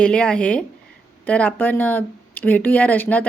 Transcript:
गेले आहे. तर आपण भेटूया रचना.